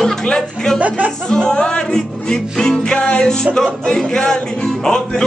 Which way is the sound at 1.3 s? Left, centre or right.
Left.